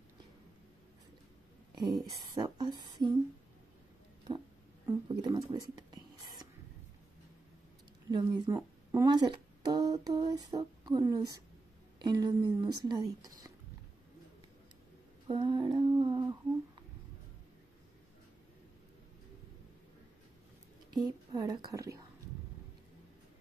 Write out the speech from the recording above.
Eso, así. Un poquito más gruesito. Eso. Lo mismo. Vamos a hacer todo esto en los mismos laditos. Para abajo y para acá arriba.